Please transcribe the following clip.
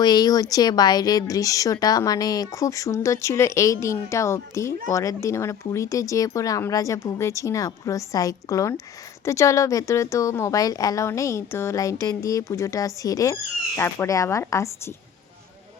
এই হচ্ছে বাইরের দৃশ্যটা, মানে খুব সুন্দর ছিল এই দিনটা অবধি। পরের দিন মানে পুরীতে যেয়ে পরে আমরা যা ভুগেছি না, পুরো সাইক্লোন। তো চলো, ভেতরে তো মোবাইল অ্যালাউ নেই, তো লাইন টাইন দিয়ে পুজোটা সেরে তারপরে আবার আসছি।